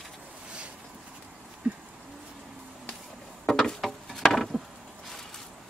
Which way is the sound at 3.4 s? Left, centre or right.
Centre.